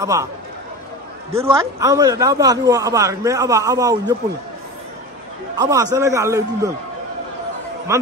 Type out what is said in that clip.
Aba. Déet waay. Ama Dia daa baax di woo Aba rek, mais Aba wu ñëpp la. Aba Sénégal lay dundal. Man.